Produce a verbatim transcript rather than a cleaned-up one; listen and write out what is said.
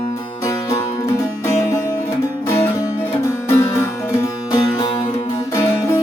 (no speech)